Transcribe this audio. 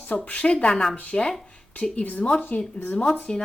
Co przyda nam się, czy i wzmocni.